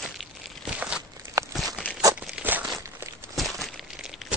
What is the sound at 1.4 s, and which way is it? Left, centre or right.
Walk, right.